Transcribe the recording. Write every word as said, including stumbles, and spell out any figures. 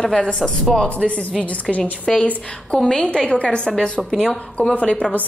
Através dessas fotos, desses vídeos que a gente fez. Comenta aí que eu quero saber a sua opinião. Como eu falei pra você,